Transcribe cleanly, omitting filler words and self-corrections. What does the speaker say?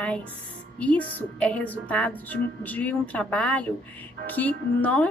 Isso é resultado de um trabalho que nós